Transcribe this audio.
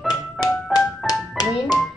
Queen.